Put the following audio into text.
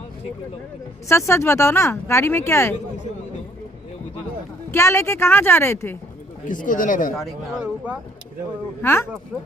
सच सच बताओ ना, गाड़ी में क्या है? क्या लेके कहाँ जा रहे थे? किसको देना था? हाँ।